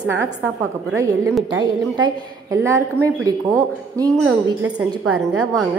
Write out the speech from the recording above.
Snacks தான் பார்க்க போகிறோம். எள்ளு மிட்டாய். எள்ளு மிட்டாய் எல்லாருக்குமே பிடிக்கும். நீங்களும் உங்கள் வீட்டில் செஞ்சு பாருங்கள். வாங்க.